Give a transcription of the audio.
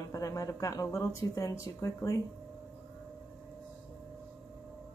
But I might have gotten a little too thin too quickly.